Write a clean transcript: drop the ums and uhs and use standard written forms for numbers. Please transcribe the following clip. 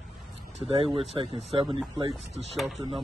Today we're taking 70 plates to shelter number.